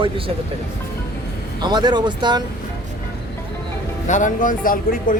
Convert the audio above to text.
35,000 টাকা। আমাদের অবস্থান নারায়ণগঞ্জ জালকুড়ি।